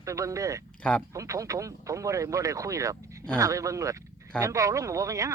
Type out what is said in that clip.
ไปเบิ่งเด้อ ครับ ผมบ่ได้คุยหรอก เอาไปเบิ่งโลด ครับ แม่นบ่เอาลงก็บ่เป็นหยัง